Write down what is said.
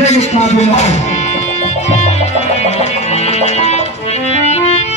के काबिल हो।